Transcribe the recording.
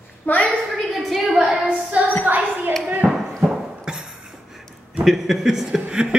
Mine is pretty good too, but it was so spicy I couldn't.